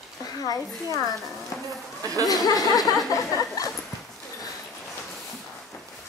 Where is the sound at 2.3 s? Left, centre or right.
Left.